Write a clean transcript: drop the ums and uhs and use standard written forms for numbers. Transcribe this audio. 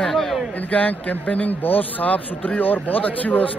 इनके यहाँ कैंपेनिंग बहुत साफ सुथरी और बहुत अच्छी व्यवस्था।